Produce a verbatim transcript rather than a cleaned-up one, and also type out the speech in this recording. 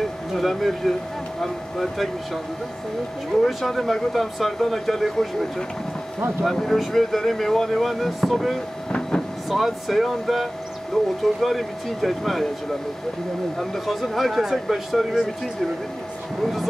Colemêrgê em bertek nîşan didin. Ji bo wê çandê me got em serdana gelê xwe jî bikin. Em îro ji vê derê mêwanê we ne sibê saet sêyan de li otogarê mîtîngek me heye Colemêrgê. Em dixwazin her kesek beşdarî vê mîtîngê bibin. Hûn.